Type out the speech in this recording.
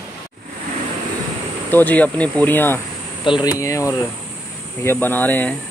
तो जी अपनी पूरियाँ तल रही हैं और ये बना रहे हैं।